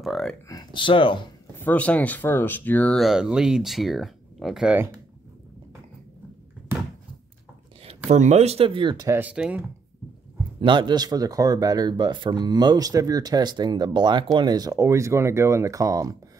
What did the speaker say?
All right, so first things first, your leads here, okay? For most of your testing, not just for the car battery, but for most of your testing, the black one is always going to go in the COM.